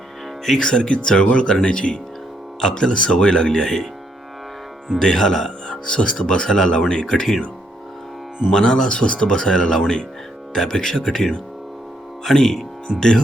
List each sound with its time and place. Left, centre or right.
0.6 s speech: left
3.6 s speech: centre
4.9 s speech: centre
5.6 s speech: left
8.5 s speech: left
8.9 s speech: left; by 12.5 s centre
13.0 s speech: left